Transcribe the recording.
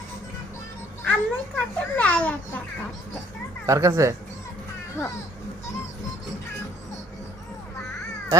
আমি কাছে মেলা টাকা। কার কাছে?